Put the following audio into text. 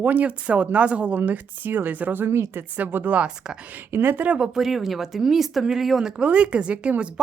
Це одна з головних цілей. Зрозумійте це, будь ласка. І не треба порівнювати місто мільйонник велике з якимось.